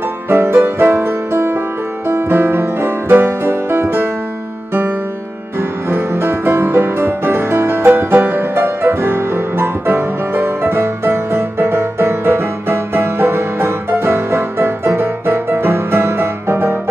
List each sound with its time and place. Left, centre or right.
0.3 s music: right
5.6 s music: right